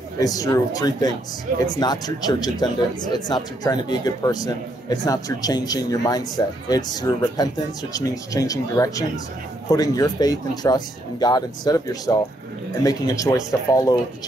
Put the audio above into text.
Is through three things. It's not through church attendance. It's not through trying to be a good person. It's not through changing your mindset. It's through repentance, which means changing directions, putting your faith and trust in God instead of yourself, and making a choice to follow.